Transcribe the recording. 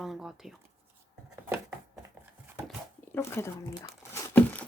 것 같아요. 이렇게 들어갑니다.